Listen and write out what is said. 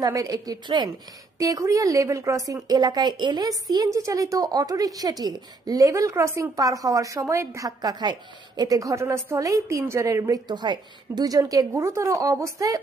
নামের একটি train Teghoria level crossing এলাকায় এলে সিএনজি চালিত অটোরিকশাটি লেভেল ক্রসিং পার হওয়ার সময় ধাক্কা খায়। এতে ঘটনাস্থলেই তিনজনের মৃত্যু হয়, দুজনকে গুরুতর অবস্থায়।